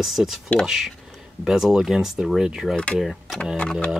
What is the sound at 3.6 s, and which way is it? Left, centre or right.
Speech, left.